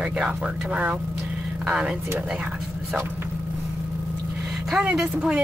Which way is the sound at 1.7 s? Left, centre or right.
Centre.